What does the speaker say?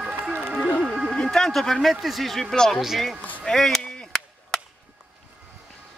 Intanto per mettersi sui blocchi, ehi!